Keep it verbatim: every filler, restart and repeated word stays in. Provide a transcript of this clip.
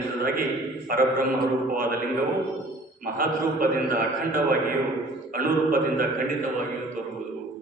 ಎಂಬುದಾಗಿ ಪರಬ್ರಹ್ಮ ರೂಪವಾದ ಲಿಂಗವು ಮಹದ್ರೂಪದಿಂದ ಅಖಂಡವಾಗಿಯೂ ಅಣುರೂಪದಿಂದ ಖಂಡಿತವಾಗಿಯೂ ತೋರುವುದು.